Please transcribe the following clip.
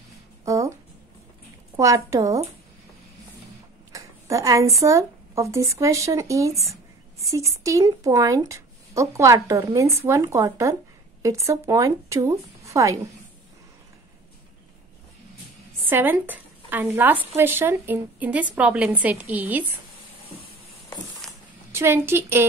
a quarter. The answer of this question is 16 point a quarter, means 1 quarter, it's a 0.25. Seventh and last question in this problem set is 28.